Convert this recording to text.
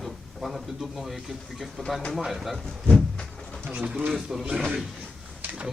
До пана Піддубного яких таких питань немає, так? Але з другої сторони, до